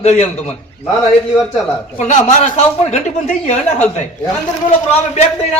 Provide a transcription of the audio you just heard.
દરિયાનું તમને. ના ના, એટલી વાર ચાલે. પણ ના, મારા ખાવું પણ ઘંટી બંધ થઈ ગઈ, હવે ના ખાલ થાય. એમ? અંદર બોલો, પણ અમે બેગ દઈને.